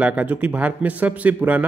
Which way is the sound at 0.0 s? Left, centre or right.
Right.